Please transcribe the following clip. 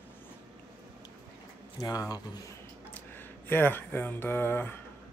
Yeah, and.